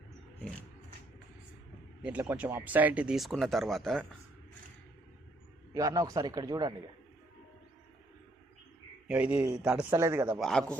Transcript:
దీంట్లో కొంచెం అప్సైడ్ తీసుకున్న తర్వాత ఇవన్నీ ఒకసారి ఇక్కడ చూడండి. ఇది తడసలేదు కదా ఆకు.